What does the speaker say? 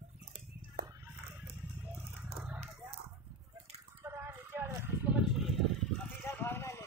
नीचे वाले इसको मत छुइएगा, अभी इधर भागना है।